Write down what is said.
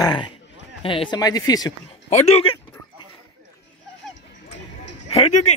É, esse é mais difícil. Hadouken! Hadouken!